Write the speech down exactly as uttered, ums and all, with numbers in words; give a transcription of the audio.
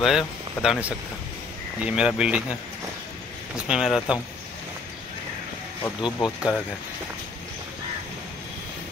है, बता नहीं सकता। ये मेरा बिल्डिंग है जिसमें मैं रहता हूँ और धूप बहुत कड़क है।